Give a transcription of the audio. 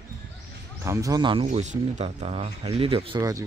담소 나누고 있습니다. 다 할 일이 없어가지고.